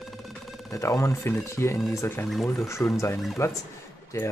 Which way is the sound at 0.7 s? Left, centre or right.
Left.